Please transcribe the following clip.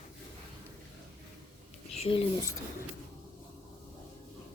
Şöyle göstereyim.